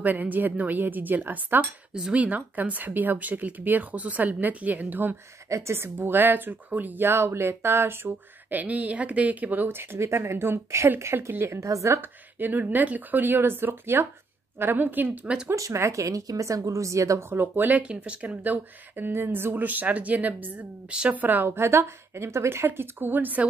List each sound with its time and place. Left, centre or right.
0.0 s speech: right
1.6 s speech: centre
2.2 s speech: right
5.5 s speech: right
6.0 s speech: right
8.5 s speech: right
11.6 s speech: right
12.0 s speech: right
15.5 s speech: right
17.3 s speech: right
20.9 s speech: centre
21.2 s speech: right
21.5 s speech: right
22.7 s speech: right